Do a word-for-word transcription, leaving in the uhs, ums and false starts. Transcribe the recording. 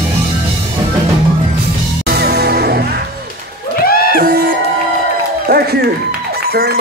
Thank you very much.